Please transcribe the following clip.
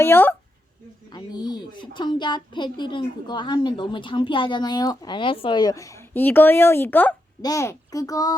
아니, 시청자들은 그거 하면 너무 창피하잖아요. 알았어요. 이거요, 이거? 네, 그거.